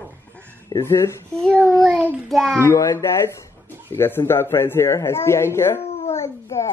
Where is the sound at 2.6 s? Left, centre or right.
Left.